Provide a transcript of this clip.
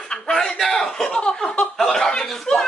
Right now! Helicopter just.